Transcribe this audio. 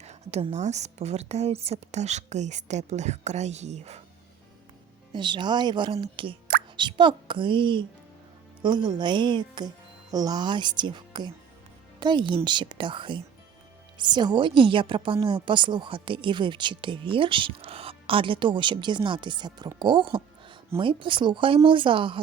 До нас повертаються пташки з теплих країв. Жайворонки, шпаки, лелеки, ластівки та інші птахи. Сьогодні я пропоную послухати і вивчити вірш, а для того, щоб дізнатися про кого, ми послухаємо загадку.